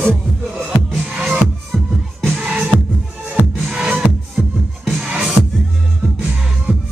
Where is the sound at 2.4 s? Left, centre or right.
Right.